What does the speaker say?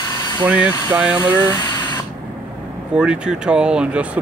20-inch diameter, 42 tall on just the